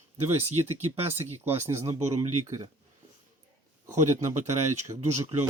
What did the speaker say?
Дивись, є такі песики класні з набором лікаря. Ходять на батареєчках, дуже кльово.